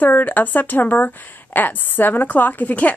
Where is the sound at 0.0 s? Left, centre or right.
Left.